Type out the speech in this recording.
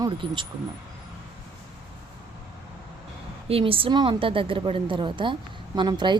ఉడికించుకుందాం. ఈ మిశ్రమం అంతా దగ్గర పడిన తర్వాత మనం ఫ్రై